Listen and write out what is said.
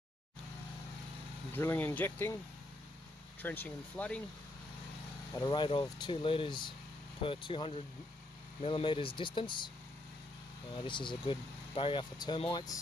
Drilling and injecting, trenching and flooding at a rate of 2 litres per 200 millimetres distance. This is a good barrier for termites.